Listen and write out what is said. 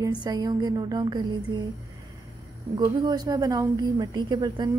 चाहिए होंगे, note down कर लीजिए। गोभी गोश्त मैं बनाऊंगी मिट्टी के बर्तन।